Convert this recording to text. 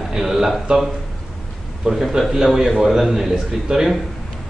En la laptop. Por ejemplo, aquí la voy a guardar en el escritorio.